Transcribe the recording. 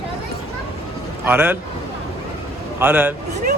Arel. Arel.